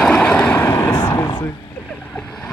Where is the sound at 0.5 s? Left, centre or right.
Left.